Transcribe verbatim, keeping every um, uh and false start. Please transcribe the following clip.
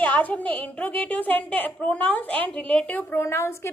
आज हमने interrogative pronouns and relative pronouns के।